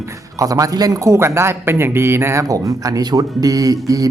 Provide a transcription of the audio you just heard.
ความสามารถที่เล่นคู่กันได้เป็นอย่างดีนะครับผม อันนี้ชุด D E.